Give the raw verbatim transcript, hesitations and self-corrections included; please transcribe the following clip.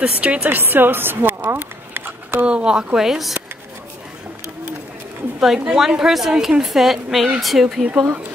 The streets are so small, the little walkways. Like one person can fit, maybe two people.